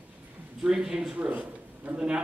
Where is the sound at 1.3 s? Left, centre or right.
Right.